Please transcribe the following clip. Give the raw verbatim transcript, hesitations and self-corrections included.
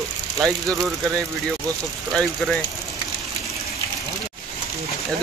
Like ज़रूर करें, video को सब्सक्राइब करें।